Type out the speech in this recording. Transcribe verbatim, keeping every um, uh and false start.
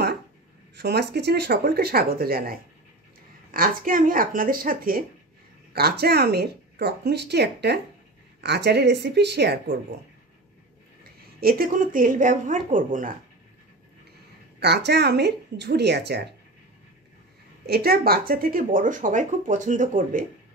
সমাজ কিচেনে সকলকে স্বাগত জানাই। আজকে আমি আপনাদের সাথে কাঁচা আমের টক মিষ্টি একটা আচারের রেসিপি শেয়ার করব। এতে কোনো তেল ব্যবহার করব না। কাঁচা আমের ঝুরি আচার, এটা বাচ্চা থেকে বড় সবাই খুব পছন্দ করবে।